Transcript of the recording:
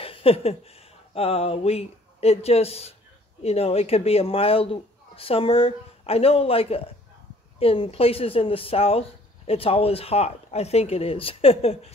It just, you know, it could be a mild summer. I know, like, in places in the South, it's always hot. I think it is.